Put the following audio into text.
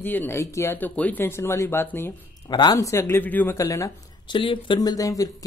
नहीं किया तो कोई टेंशन वाली बात नहीं है, आराम से अगले वीडियो में कर लेना। चलिए फिर मिलते हैं फिर।